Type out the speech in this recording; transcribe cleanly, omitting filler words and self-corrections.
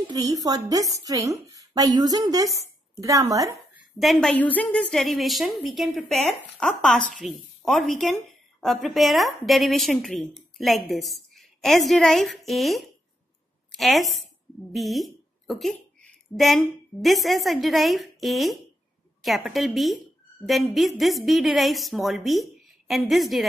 Tree for this string by using this grammar, then by using this derivation we can prepare a parse tree, or we can prepare a derivation tree like this. S derive A, S, B, okay. Then this S I derive A, capital B, then B, this B derives small b, and this derives.